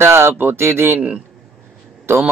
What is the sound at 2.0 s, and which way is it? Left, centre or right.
Speech, right.